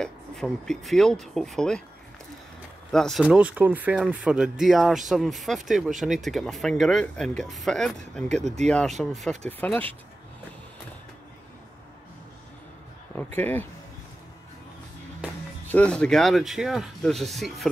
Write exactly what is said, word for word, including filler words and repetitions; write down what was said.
From Peatfield, hopefully. That's the nose cone fairing for the D R seven fifty, which I need to get my finger out and get fitted and get the D R seven fifty finished. Okay. So this is the garage here. There's a seat for